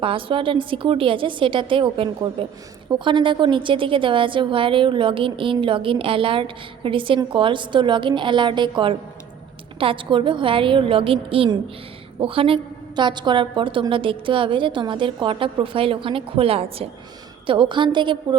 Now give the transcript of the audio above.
Password and security আছে সেটাতে open করবে। ওখানে দেখো নিচের দিকে দেওয়া আছে where you log in, log in alert, recent calls. তো লগ ইন অ্যালার্টে কল টাচ করবে, where you log in ওখানে টাচ করার পর তোমরা দেখতে পাবে যে তোমাদের কটা প্রোফাইল ওখানে খোলা আছে। তো ওখান থেকে পুরো।